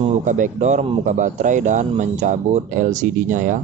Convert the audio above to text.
Membuka backdoor, membuka baterai dan mencabut LCD-nya ya.